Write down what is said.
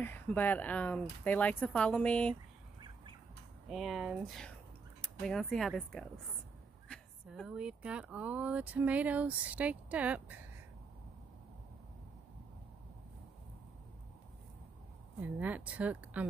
But they like to follow me, and we're gonna see how this goes. So we've got all the tomatoes staked up, and that took a